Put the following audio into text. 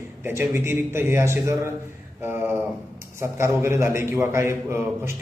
त्याच्या व्यतिरिक्त हे असे जर सत्कार वगैरे झाले किंवा काय फर्स्ट.